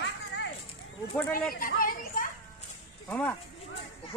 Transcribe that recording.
উপরটা লেখ। মামা।